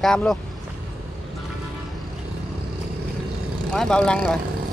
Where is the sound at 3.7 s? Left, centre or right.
Centre.